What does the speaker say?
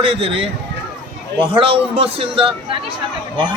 ನೋಡಿದ್ದೀರಿ, ಬಹಳ ಹುಮ್ಮಸ್ಸಿಂದ ಬಹಳ.